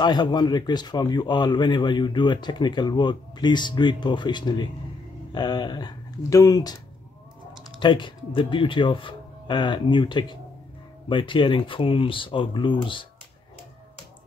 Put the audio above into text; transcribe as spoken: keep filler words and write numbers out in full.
I have one request from you all. Whenever you do a technical work, please do it professionally. Uh, don't take the beauty of uh, new tech by tearing foams or glues.